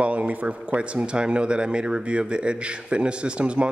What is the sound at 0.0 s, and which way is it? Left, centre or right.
Speech, right.